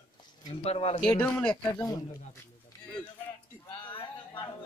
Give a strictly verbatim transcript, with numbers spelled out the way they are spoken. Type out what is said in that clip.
ఏ డూములు ఎక్కడ డూములు?